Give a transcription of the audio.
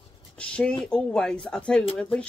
She always, I tell you, when